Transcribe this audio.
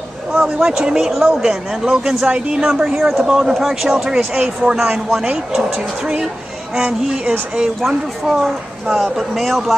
Well, we want you to meet Logan, and Logan's ID number here at the Baldwin Park Shelter is A4918223, and he is a wonderful male black.